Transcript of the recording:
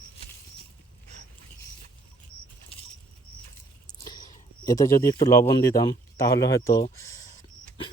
এতে যদি একটু লবণ দিতাম তাহলে হয়তো।